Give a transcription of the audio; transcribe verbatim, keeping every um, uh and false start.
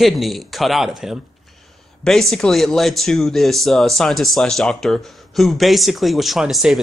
Kidney cut out of him. Basically, it led to this uh, scientist slash doctor who basically was trying to save his